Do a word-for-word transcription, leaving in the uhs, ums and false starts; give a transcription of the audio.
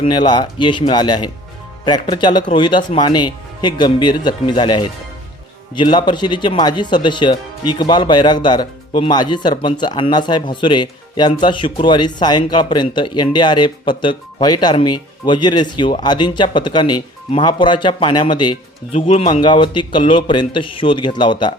करण्याला यश मिळाले आहे. ट्रॅक्टर चालक रोहिदास माने हे गंभीर जखमी झाले आहेत. जिल्हा परिषदेचे माजी सदस्य इक्बाल बैरागदार व माजी सरपंच अण्णासाहेब हसुरे यांचा शुक्रवारी सायंकाळपर्यंत N D R F पथक, व्हाईट आर्मी, वजीर रेस्क्यू आदींच्या पथकाने महापुराच्या पाण्यामध्ये जुगुळ मंगावती कल्लोळपर्यंत शोध घेतला होता.